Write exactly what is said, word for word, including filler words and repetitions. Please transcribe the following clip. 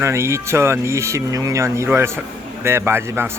이천이십육 년 일월의 마지막.